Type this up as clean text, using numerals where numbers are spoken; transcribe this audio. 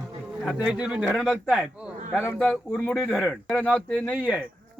आता हे जे तुम्ही धरण बघताय त्याला म्हणतात उरमोडी धरण. त्याला नाव ते नाही आहे.